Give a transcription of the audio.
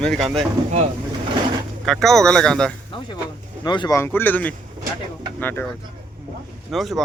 मध्ये कांदा आहे. काका हो गेला कांदा? 952. 952. कुठले तुम्ही? नाटेगाव. 952.